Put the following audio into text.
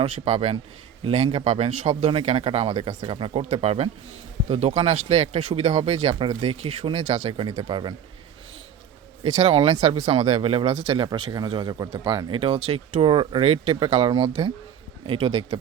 বেনারসি পাবেন, লেহেঙ্গা পাবেন, সব ধরনের কেনাকাটা আমাদের কাছ থেকে আপনারা করতে পারবেন। তো দোকানে আসলে একটা সুবিধা হবে যে আপনারা দেখে শুনে যাচাই করে নিতে পারবেন। এছাড়া অনলাইন সার্ভিস আমাদের অ্যাভেলেবল আছে, চাইলে আপনারা সেখানে যোগাযোগ করতে পারেন। এটা হচ্ছে একটু রেড টাইপের কালারের মধ্যে, এটাও দেখতে।